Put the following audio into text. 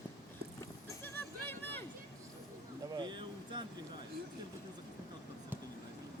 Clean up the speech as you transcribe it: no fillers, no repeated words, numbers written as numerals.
Давай. Ти у центрі граєш. Ти в захисника там всередині граєш.